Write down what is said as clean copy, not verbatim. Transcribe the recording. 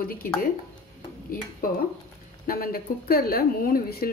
கொதிக்குது. இப்போது நம்ம இந்த குக்கரில் 3 விசில்.